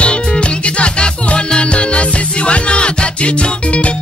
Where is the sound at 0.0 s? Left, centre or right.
Left.